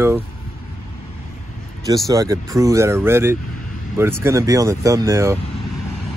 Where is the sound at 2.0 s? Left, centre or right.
Centre.